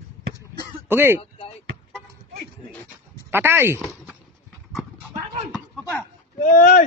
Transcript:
Okay. Patay.